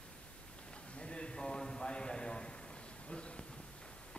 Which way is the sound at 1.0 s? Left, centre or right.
Left.